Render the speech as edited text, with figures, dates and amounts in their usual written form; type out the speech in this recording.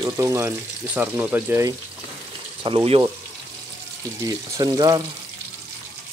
Utungan, isarno ta jay saluyot. Sige, senggar.